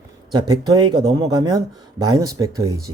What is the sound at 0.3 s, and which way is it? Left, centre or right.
Speech, centre.